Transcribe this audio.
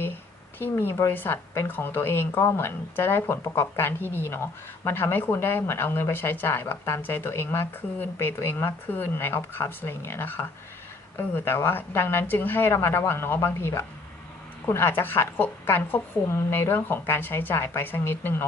ที่มีบริษัทเป็นของตัวเองก็เหมือนจะได้ผลประกอบการที่ดีเนาะ มันทำให้คุณได้เหมือนเอาเงินไปใช้จ่ายแบบตามใจตัวเองมากขึ้น เปย์ตัวเองมากขึ้น Nine of Cups อะไรเงี้ยนะคะ เออ แต่ว่าดังนั้นจึงให้ระมัดระวังเนาะ บางทีแบบ คุณอาจจะขาดการควบคุมในเรื่องของการใช้จ่ายไปสักนิดนึงเนาะ